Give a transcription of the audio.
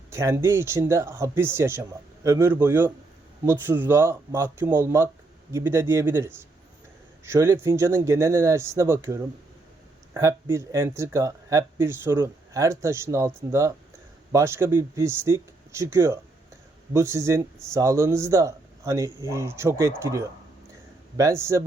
Kendi içinde hapis yaşamak, ömür boyu mutsuzluğa mahkum olmak gibi de diyebiliriz. Şöyle fincanın genel enerjisine bakıyorum. Hep bir entrika, hep bir sorun, her taşın altında başka bir pislik çıkıyor. Bu sizin sağlığınızı da hani çok etkiliyor. Ben size